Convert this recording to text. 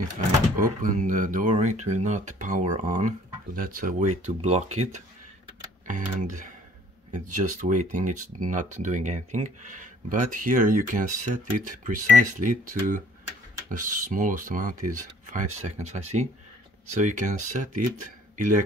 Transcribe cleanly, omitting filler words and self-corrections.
If I open the door, it will not power on. So that's a way to block it. And it's just waiting, it's not doing anything. But here you can set it precisely to the smallest amount is 5 seconds, I see. So you can set it.